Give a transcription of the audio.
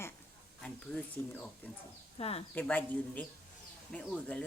อันพื้นสินออกจังซี่ ค่ะ แต่ว่ายืนเด้แม่อุ้ยก็เลย